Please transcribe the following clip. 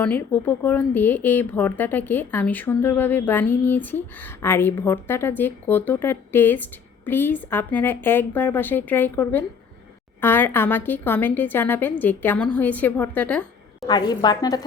ধরনের উপকরণ দিয়ে এই ভর্তাটাকে আমি সুন্দরভাবে বানিয়ে নিয়েছি। আর এই ভর্তাটা যে কতটা টেস্ট, প্লিজ আপনারা একবার বাসায় ট্রাই করবেন আর আমাকে কমেন্টে জানাবেন যে কেমন হয়েছে ভর্তাটা। আর এই বাটনাটা।